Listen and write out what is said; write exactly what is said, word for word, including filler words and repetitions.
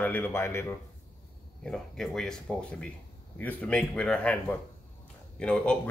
Little by little, you know, get where you're supposed to be. We used to make it with our hand, but you know, upgrade.